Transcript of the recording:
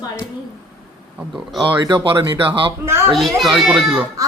এটাও পারেনি, এটা হাফ ট্রাই করেছিল।